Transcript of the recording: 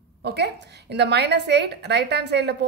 Okay, இந்த -8 right hand சைடில்.